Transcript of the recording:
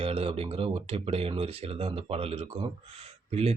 7 அப்படிங்கிற ஒற்றைப்படை எண் வரிசையில் தான் அந்த பாடல் இருக்கும். பிள்ளை.